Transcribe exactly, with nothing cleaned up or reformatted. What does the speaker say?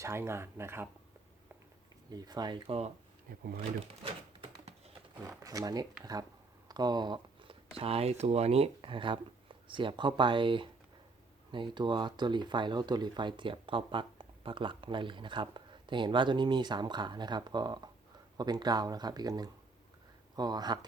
ใช้งานนะครับ หรี่ไฟก็เดี๋ยวผมให้ดู ประมาณนี้นะครับ ก็ใช้ตัวนี้นะครับ เสียบเข้าไป ในตัวตัวหรี่ไฟแล้วตัวหรี่ไฟเสียบเข้าปลั๊กปลั๊กหลักได้เลยนะครับ จะเห็นว่าตัวนี้มี สาม ขานะครับ ก็ ก็เป็นกราวนะครับอีกอันหนึ่ง ก็หัก